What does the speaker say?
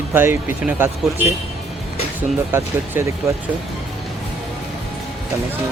ভাই পিছনে কাজ করছে, খুব সুন্দর কাজ করছে, দেখতে পাচ্ছ। মেশিন।